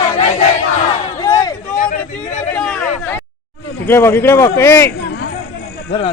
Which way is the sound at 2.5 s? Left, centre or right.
Centre.